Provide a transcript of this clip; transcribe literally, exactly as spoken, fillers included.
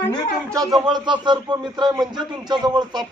मी तुमच्या जवळचा सर्प मित्र आहे, म्हणजे तुमच्या जवळ साप.